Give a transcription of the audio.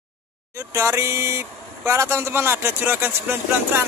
Dari barat teman-teman ada Juragan 99 Trans.